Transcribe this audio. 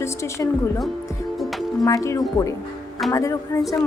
স্টেশনগুলো মাটির উপরে। আমাদের ওখানে যেমন।